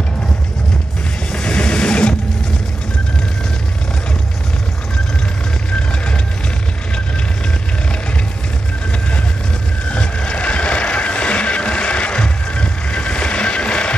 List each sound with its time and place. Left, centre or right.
1.3 s sewing machine: centre
5.7 s music: left
9.8 s vehicle: left